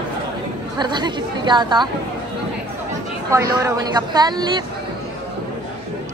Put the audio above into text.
Guardate che figata. Poi loro con i cappelli.